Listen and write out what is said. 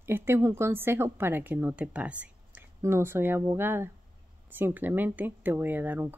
Este es un consejo para que no te pase. No soy abogada, simplemente te voy a dar un